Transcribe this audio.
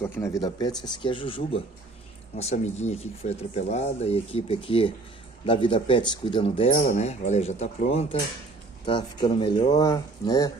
Tô aqui na Vida Pets, essa aqui é a Jujuba, nossa amiguinha aqui que foi atropelada, e a equipe aqui da Vida Pets cuidando dela, né? Olha, já tá pronta, tá ficando melhor, né?